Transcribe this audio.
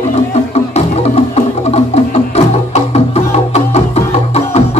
(no speech)